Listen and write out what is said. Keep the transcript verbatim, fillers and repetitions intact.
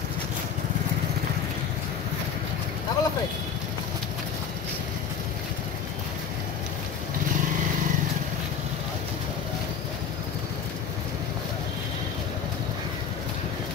Apa lo, Fred?